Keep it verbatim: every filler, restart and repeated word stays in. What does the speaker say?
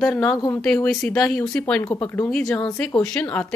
उधर ना घूमते हुए सीधा ही उसी पॉइंट को पकड़ूंगी जहां से क्वेश्चन आते।